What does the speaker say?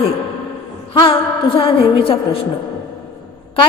हा तुझा नेहमीचा प्रश्न. काय?